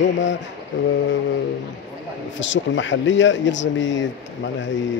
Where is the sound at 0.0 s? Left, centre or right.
Left.